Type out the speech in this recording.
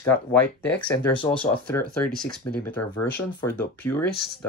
Got white text, and there's also a 36mm version for the purists.